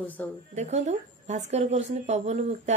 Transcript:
ଦେଖନ୍ତୁ, ଭାସ୍କର କରୁଛନ୍ତି ପବନ ମୁକ୍ତା।